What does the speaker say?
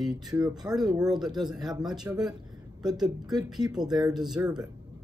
To a part of the world that doesn't have much of it, but the good people there deserve it.